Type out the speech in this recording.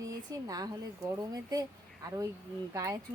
নিয়েছি, না হলে গরমেতে আর ওই গায়ে।